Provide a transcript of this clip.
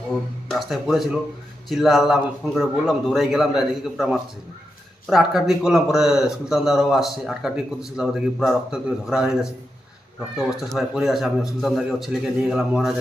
ও রাস্তায় পড়েছিল, চিল্লা আল্লাহ, আমি ফোন করে বললাম, দৌড়াই গেলাম, তাই দেখি পুরো মারতেছিল। পরে আটকাটকি করলাম, পরে সুলতানদারও আসছে, আটকাটকি করতেছিল, তারপর দেখি পুরো রক্ত ঝগড়া হয়ে গেছে, রক্ত অবস্থা সবাই পড়ে আছে। আমি সুলতানদাকে ওর ছেলেকে নিয়ে গেলাম মহারাজা।